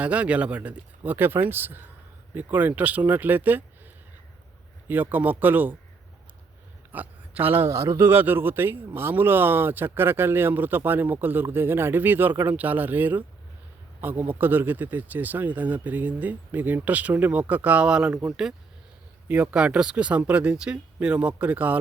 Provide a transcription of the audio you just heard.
గెలబడ్డది. Okay friends, మీకు కూడా interest ఉన్నట్లయితే ఈ యొక్క మొక్కలు చాలా అరుదుగా దొరుకుతాయి. మామూలు చక్కెర కల్లి, అమృతపాణి మొక్కలు దొరుకుతాయి, కానీ అడవి దొరకడం చాలా రేరు. మాకు మొక్క దొరికితే తెచ్చేసాం, ఈ విధంగా పెరిగింది. మీకు ఇంట్రెస్ట్ ఉండి మొక్క కావాలనుకుంటే ఈ యొక్క అడ్రస్కి సంప్రదించి మీరు మొక్కని కావాలి.